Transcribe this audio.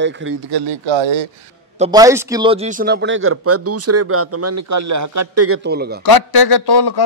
खरीद के लेकर आए। तो 22 किलो जी इसने अपने घर पे दूसरे ब्यात में निकाल लिया है, काटे के तोल का। काटे के तोल का।